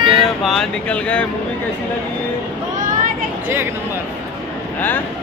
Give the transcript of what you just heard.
के बाहर निकल गए। मूवी कैसी लगी? एक नंबर। हैं?